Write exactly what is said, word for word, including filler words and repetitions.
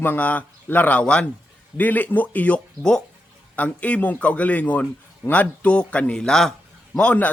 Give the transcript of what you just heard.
Mga larawan. Dili mo iyukbo ang imong kaugalingon ngadto kanila. Mao na.